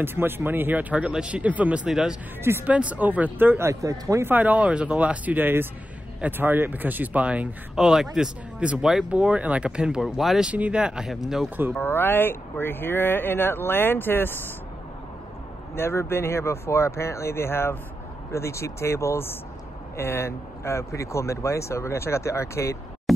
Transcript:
Too much money here at Target, like she infamously does. She spends over like $25 of the last 2 days at Target because she's buying, oh, like this whiteboard and like a pinboard. Why does she need that? I have no clue. All right, we're here in Atlantis. Never been here before. Apparently they have really cheap tables and a pretty cool midway. So we're gonna check out the arcade.